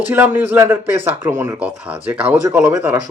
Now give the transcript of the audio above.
বলছিলাম নিউজিল্যান্ডের পেস আক্রমণের কথা, যে কাগজে কলমে তারা